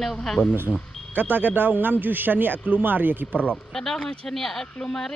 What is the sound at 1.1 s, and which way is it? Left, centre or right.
Speech, right.